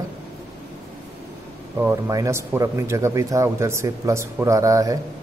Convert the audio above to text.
और -4 अपनी जगह पे था, उधर से +4 आ रहा है।